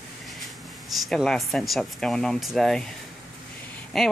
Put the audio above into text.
She's got a lot of scent shots going on today. Anyway.